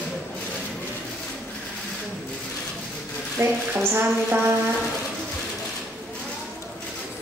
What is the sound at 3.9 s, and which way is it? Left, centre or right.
Music, right.